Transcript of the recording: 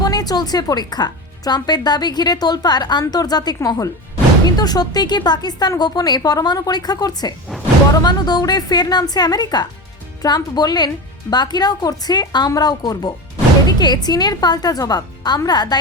গোপনে চলছে পরীক্ষা, ট্রাম্পের দাবি ঘিরে তোলপাড় আন্তর্জাতিক মহল। কিন্তু সত্যিই কি পাকিস্তান গোপনে পরমাণু পরীক্ষা করছে? পরমাণু দৌড়ে ফের নামছে আমেরিকা? ট্রাম্প বললেন, বাকিরাও করছে, আমরাও করব। এদিকে চীনের পাল্টা জবাব, আমরা।